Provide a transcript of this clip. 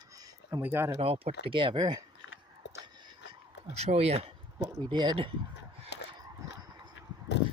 And we got it all put together. I'll show you what we did.